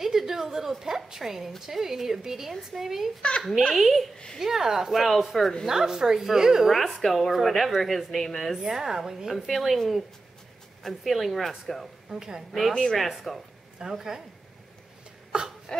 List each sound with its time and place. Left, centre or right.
0.0 s a woman's voice: centre
3.2 s a child's voice: left
3.7 s speech: centre
5.7 s speech: centre
6.7 s speech: centre
9.3 s speech: centre
10.8 s speech: centre
12.1 s speech: centre
12.5 s speech: centre
13.9 s speech: centre